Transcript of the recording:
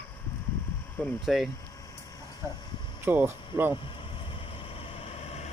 คนใส่ โชว์ลอง